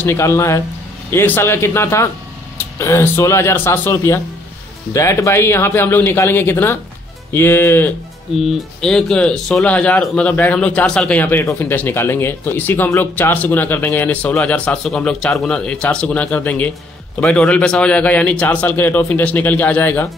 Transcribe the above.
निकालना है। एक साल का कितना था, 16,700 रुपया। डायरेक्ट भाई यहाँ पे हम लोग निकालेंगे कितना, ये एक 16,000, मतलब डायरेक्ट हम लोग 4 साल का यहाँ पे rate of interest निकालेंगे, तो इसी को हम लोग 4 से गुना कर देंगे, यानी 16,700 को हम लोग 4 से गुना कर देंगे तो भाई टोटल पैसा हो जाएगा, यानी 4 साल का rate of interest निकल के आ जाएगा।